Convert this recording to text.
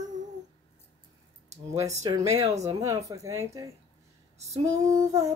Western males a motherfucker, ain't they? Smooth.